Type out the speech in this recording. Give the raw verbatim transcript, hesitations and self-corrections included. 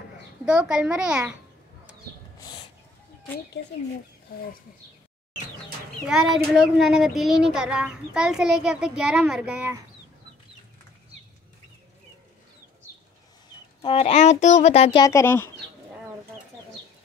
दो कलमरे हैं। कैसे मुँह यार आज व्लॉग बनाने का दिल ही नहीं कर रहा। कल से लेके अब तक ग्यारह मर गए हैं। और अहमद तू बता क्या करें?